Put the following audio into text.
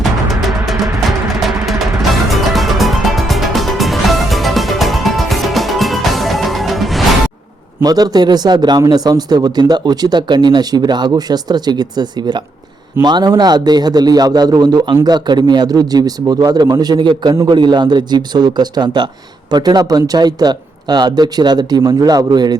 Mother Teresa ಗ್ರಾಮೀಣ ಸಂಸ್ಥೆ ವತಿಯಿಂದ ಉಚಿತ ಕಣ್ಣಿನ ಶಿಬಿರ ಹಾಗೂ ಶಸ್ತ್ರಚಿಕಿತ್ಸೆ ಶಿಬಿರ. ಮಾನವನ ದೇಹದಲ್ಲಿ ಯಾವುದಾದ್ರೂ ಒಂದು ಅಂಗ ಕಡಿಮೆಯಾದರೂ ಜೀವಿಸಬಹುದು, ಆದರೆ ಮನುಷ್ಯನಿಗೆ ಕಣ್ಣುಗಳಿಲ್ಲ ಅಂದರೆ ಜೀವಿಸೋದು ಕಷ್ಟ ಅಂತ ಪಟ್ಟಣ ಪಂಚಾಯತ್ ಅಧ್ಯಕ್ಷರಾದ ಟಿ ಮಂಜುಳಾ ಅವರು ಹೇಳಿದರು.